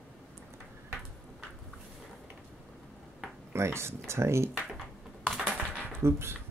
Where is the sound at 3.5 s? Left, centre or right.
Right.